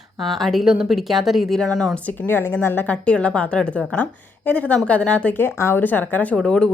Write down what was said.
അടിയിലൊന്നും പിടിക്കാത്ത രീതിയിലുള്ള നോൺ സ്റ്റിക്കിന്റെയോ അല്ലെങ്കിൽ നല്ല കട്ടിയുള്ള പാത്രം എടുത്ത് വെക്കണം. എന്നിട്ട് നമുക്ക് അതിനകത്തേക്ക് ആ ഒരു ശർക്കര ചൂടോട്.